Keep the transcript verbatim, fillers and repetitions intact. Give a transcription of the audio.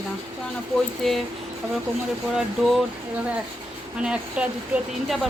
না, কেননা পইতে, তারপরে কোমরে পরার ডোর, এভাবে এক মানে একটা দুটো তিনটে আবার।